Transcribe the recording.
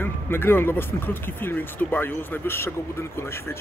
Nagrywam dla Was ten krótki filmik z Dubaju, z najwyższego budynku na świecie.